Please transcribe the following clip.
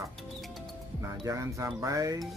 Nah, jangan sampai.